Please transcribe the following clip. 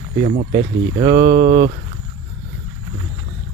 Bây giờ mua bé lì đó.